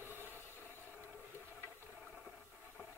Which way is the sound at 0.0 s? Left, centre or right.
Right.